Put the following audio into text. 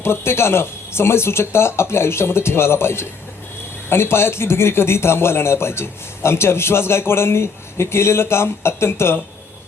प्रत्येकानं समय सूचकता आपल्या आयुष्यामध्ये ठेवायला पाहिजे आणि पायातली भिंगरी कधीही थांबवायला नाही पाहिजे. आमच्या विश्वास गायकवाडांनी हे केलेलं काम अत्यंत.